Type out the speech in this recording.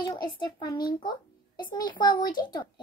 Este flamingo es mi favorito.